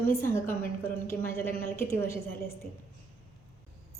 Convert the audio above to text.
तुम्ही सांगा कमेंट करून की माझ्या लग्नाला किती वर्ष झाले असतील.